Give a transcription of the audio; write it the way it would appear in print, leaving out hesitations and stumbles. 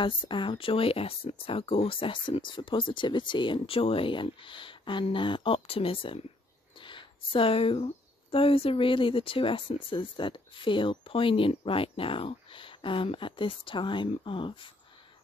As our joy essence, our gorse essence for positivity and joy and optimism. So those are really the two essences that feel poignant right now at this time of